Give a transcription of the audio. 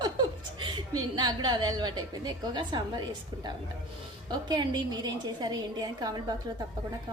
నాకు కూడా అదే అలవాటు అయిపోయింది, ఎక్కువగా సాంబార్ చేసుకుంటా ఉంటాను. ఓకే అండి, మీరేం చేశారు ఏంటి అని కామెంట్ బాక్స్లో తప్పకుండా.